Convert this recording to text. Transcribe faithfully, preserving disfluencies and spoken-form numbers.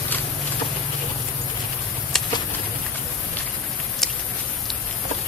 (no speech)